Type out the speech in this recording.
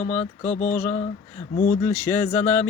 Matko Boża, módl się za nami.